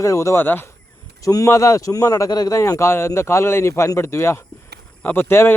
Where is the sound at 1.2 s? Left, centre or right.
Left.